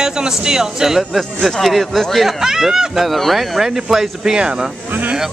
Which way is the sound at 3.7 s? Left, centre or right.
Centre.